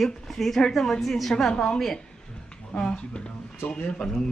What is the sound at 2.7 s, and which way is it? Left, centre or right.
Speech, left.